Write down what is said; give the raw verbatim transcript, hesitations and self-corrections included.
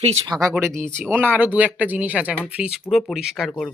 Fridge ফাঁকা করে দিয়েছি। ও না, আরও দু একটা জিনিস আছে, এখন ফ্রিজ পুরো পরিষ্কার করব।